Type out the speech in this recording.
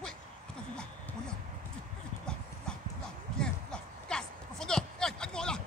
Oui, je t'ai vu là, regarde, vite, vite, là, là, là, bien, là, casse, profondeur, hey, aide-moi là.